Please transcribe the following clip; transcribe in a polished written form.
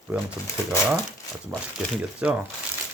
모양 전체가 아주 맛있게 생겼죠.